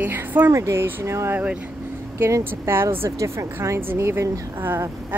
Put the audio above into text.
Former days, you know, I would get into battles of different kinds, and even